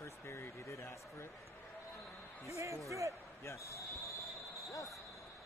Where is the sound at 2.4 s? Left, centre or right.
Right.